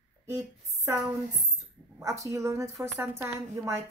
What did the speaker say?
It sounds, after you learn it for some time, you might